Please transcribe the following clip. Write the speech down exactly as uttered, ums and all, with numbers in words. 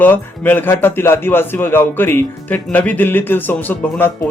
मेळघाटातील आदिवासी व गावकरी थेट नवी दिल्लीतील संसद भवनात.